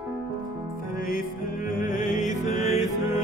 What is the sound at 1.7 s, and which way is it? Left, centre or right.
Music, left.